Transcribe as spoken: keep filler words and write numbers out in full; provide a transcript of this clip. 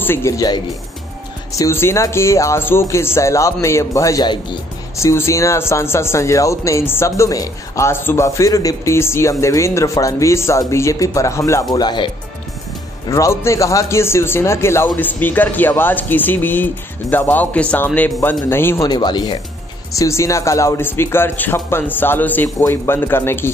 से गिर जाएगी। शिवसेना के आंसुओं के सैलाब में यह बह जाएगी। शिवसेना सांसद संजय राउत ने इन शब्दों में आज सुबह फिर deputy C M Devendra Fadnavis और बीजेपी पर हमला बोला है। राउत ने कहा कि शिवसेना के लाउड स्पीकर की आवाज किसी भी दबाव के सामने बंद नहीं होने वाली है। शिवसेना का लाउड स्पीकर छप्पन सालों से कोई बंद करने की।